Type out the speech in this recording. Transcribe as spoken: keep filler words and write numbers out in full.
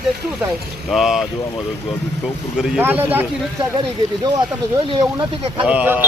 શું થાય? હા, જોવામાં તો છોકરું કરી. કાલે જ આખી રિક્ષા કરી ગઈ હતી. જો આ તમે જોઈ લો, એવું નથી કે ખાલી. હા.